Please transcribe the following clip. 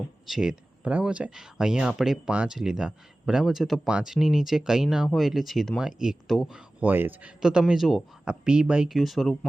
છેદ, બરાબર છે? અહીંયા આપણે 5 લીધા, બરાબર છે? તો 5ની નીચે કંઈ ના હોય એટલે છેદમાં 1 તો હોય જ. તો તમે જુઓ, આ પી બાય ક્યુ સ્વરૂપમાં.